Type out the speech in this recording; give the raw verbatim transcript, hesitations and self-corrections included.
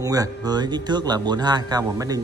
Nguyệt với kích thước là bốn mươi hai, cao một mét.